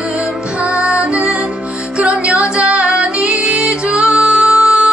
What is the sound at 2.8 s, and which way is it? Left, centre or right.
Female singing, centre.